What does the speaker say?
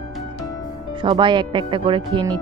সবাই একটা একটা করে খেয়ে নিচ্ছে।